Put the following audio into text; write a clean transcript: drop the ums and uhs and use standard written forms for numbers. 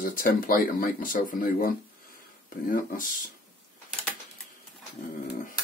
As a template and make myself a new one. But yeah, that's.